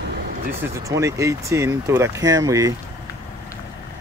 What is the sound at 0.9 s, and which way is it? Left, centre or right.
Speech, centre.